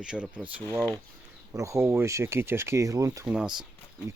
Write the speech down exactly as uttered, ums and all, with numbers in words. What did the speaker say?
Вчора працював, враховуючи, який тяжкий ґрунт у нас.